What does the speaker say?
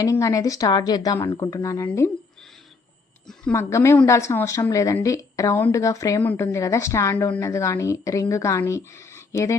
Lining అనేది start చేద్దాం అనుకుంటున్నానండి. మగ్గమే ఉండాల్సిన అవసరం లేదండి. రౌండ్గా ఫ్రేమ్ ఉంటుంది కదా, స్టాండ్ ఉన్నది కానీ రింగ్ కానీ ఏదైనా.